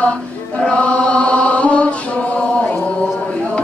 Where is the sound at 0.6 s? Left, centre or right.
Centre.